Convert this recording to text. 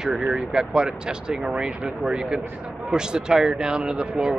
Here you've got quite a testing arrangement where you can push the tire down into the floor.